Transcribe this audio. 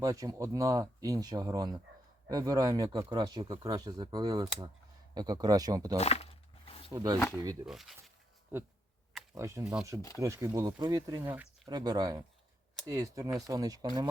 Бачимо одна, інша грона. Вибираємо, яка краще запилилася, яка краще вам подобається. Подальше відро. Тут бачимо, нам, щоб трошки було провітрення, прибираємо. З цієї сторони сонечка немає.